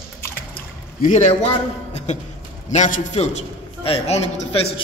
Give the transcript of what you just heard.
You hear that water? Natural filter. Hey, only with the face of.